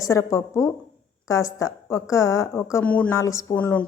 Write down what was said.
పెసరపప్పు కాస్త ఒక 3-4 స్పూన్లు.